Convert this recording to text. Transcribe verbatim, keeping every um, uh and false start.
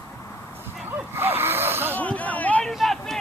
No, who's not? Why are you not there?